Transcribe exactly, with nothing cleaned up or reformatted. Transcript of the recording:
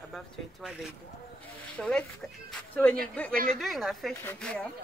Above twenty, what they do. So let's. So when you do, when you're doing a facial here.